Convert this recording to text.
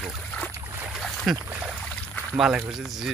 मालायखौसो जि।